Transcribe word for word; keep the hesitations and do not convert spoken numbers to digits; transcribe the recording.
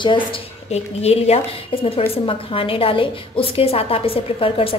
Just एक ये लिया, इसमें थोड़े से मखाने डाले, उसके साथ आप इसे प्रेफर कर सकते।